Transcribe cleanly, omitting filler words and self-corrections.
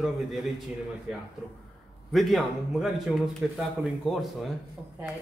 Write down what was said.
A vedere il cinema e teatro. Vediamo, magari c'è uno spettacolo in corso, eh? Ok.